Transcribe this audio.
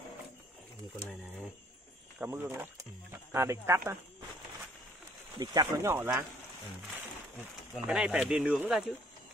Như con này này. Cá mương á. À, để cắt á. Để chặt nó nhỏ ra. Ừ. Cái này phải về nướng ra chứ.